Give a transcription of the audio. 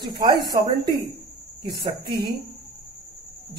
Justify sovereignty की शक्ति ही।